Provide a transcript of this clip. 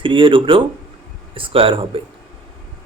3 এর উপরেও স্কোয়ার হবে।